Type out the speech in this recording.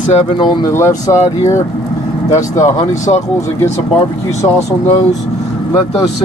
Seven on the left side here. That's the honeysuckles, and get some barbecue sauce on those. Let those sit.